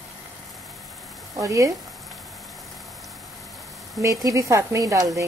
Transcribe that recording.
और ये मेथी भी साथ में ही डाल देंगे।